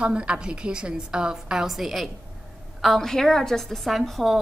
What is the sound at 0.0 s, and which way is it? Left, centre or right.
A woman's voice, centre.